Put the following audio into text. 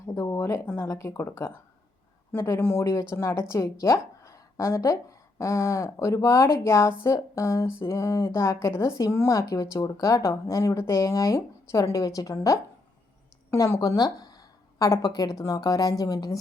ഇതുപോലെ ഒന്ന് ഇളക്കി കൊടുക്കുക. എന്നിട്ടൊരു മൂടി വെച്ചൊന്ന് അടച്ച് വയ്ക്കുക. എന്നിട്ട് ഒരുപാട് ഗ്യാസ് ഇതാക്കരുത്, സിമ്മാക്കി വെച്ച് കൊടുക്കുക കേട്ടോ. ഞാനിവിടെ തേങ്ങായും ചുരണ്ടി വെച്ചിട്ടുണ്ട്. നമുക്കൊന്ന് അടപ്പൊക്കെ എടുത്ത് നോക്കാം ഒരു 5 മിനിറ്റിന്.